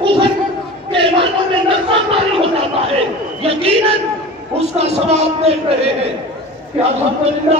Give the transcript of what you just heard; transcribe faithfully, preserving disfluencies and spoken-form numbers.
कुफर के ऐवानों में लर्ज़ा तारी हो जाता है। यकीनन उसका सवाब देख रहे हैं कि अल्हम्दुलिल्लाह।